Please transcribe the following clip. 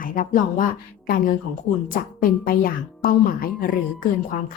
รับรองว่าการเงินของคุณจะเป็นไปอย่างเป้าหมายหรือเกินความ